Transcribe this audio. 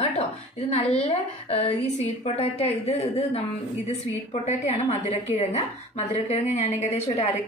കേട്ടോ. ഇത് നല്ല ഈ സ്വീറ്റ് പൊട്ടാറ്റ, ഇത് സ്വീറ്റ് പൊട്ടാറ്റയാണ്, മധുരക്കിഴങ്ങ്. മധുരക്കിഴങ്ങ് ഞാൻ ഏകദേശം ഒരു അര